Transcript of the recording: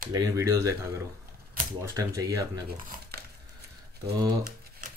लेकिन वीडियोस देखा करो, वॉच टाइम चाहिए अपने को। तो।